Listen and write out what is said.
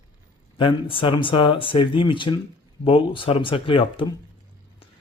Ben sarımsağı sevdiğim için bol sarımsaklı yaptım.